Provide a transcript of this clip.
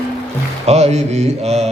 Ayrı.